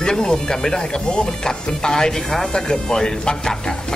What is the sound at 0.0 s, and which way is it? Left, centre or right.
A woman's voice, centre.